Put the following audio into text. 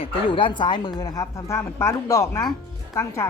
จะอยู่ด้านซ้ายมือนะครับทำท่าเหมือนปาลูกดอกนะ ตั้งฉาก